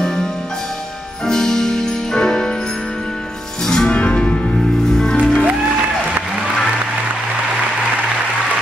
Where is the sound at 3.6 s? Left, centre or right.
Centre.